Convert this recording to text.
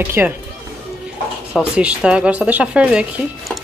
Aqui, ó. Salsicha tá. Agora é só deixar ferver aqui.